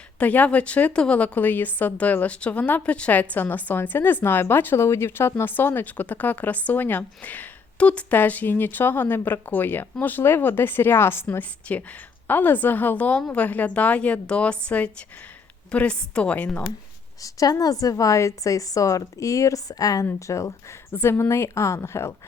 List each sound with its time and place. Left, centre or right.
0.2 s a woman's voice: left
17.2 s a woman's voice: left
20.1 s speech: left
20.9 s a woman's voice: left